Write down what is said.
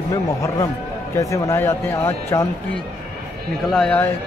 में मुहर्रम कैसे मनाए जाते हैं। आज चांद की निकल आया है।